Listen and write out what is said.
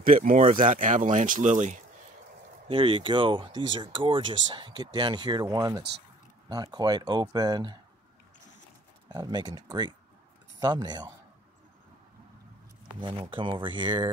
Bit more of that avalanche lily. There you go. These are gorgeous. Get down here to one that's not quite open. That would make a great thumbnail. And then we'll come over here.